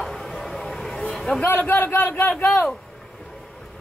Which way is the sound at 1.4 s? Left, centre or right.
Left.